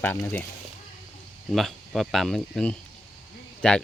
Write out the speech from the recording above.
ปาล์มนะสิ เห็นปะเพราะปาล์มมัน จาก